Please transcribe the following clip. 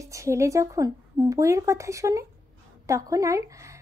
ছেলে যখন বইয়ের কথা শোনে তখন আর।